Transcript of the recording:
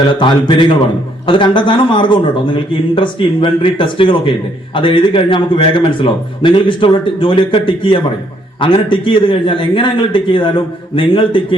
ചില താല്പര്യങ്ങൾ വേണം. അത് കണ്ടെത്താനും മാർഗമുണ്ട് കേട്ടോ. നിങ്ങൾക്ക് ഇൻട്രസ്റ്റ് ഇൻവെന്ററി ടെസ്റ്റുകളൊക്കെ ഉണ്ട്. അത് എഴുതി കഴിഞ്ഞാൽ നമുക്ക് വേഗം മനസ്സിലാവും. നിങ്ങൾക്ക് ഇഷ്ടമുള്ള ജോലിയൊക്കെ ടിക്ക് ചെയ്യാൻ പറയും. അങ്ങനെ ടിക്ക് ചെയ്ത് കഴിഞ്ഞാൽ എങ്ങനെ നിങ്ങൾ ടിക്ക് ചെയ്താലും നിങ്ങൾ ടിക്ക്